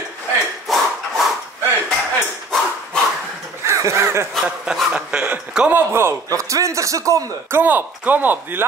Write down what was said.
Hey. Hey, hey. Kom op, bro. Nog 20 seconden. Kom op, kom op. Die